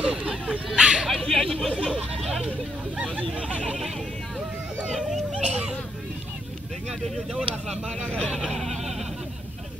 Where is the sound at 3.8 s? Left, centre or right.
Centre.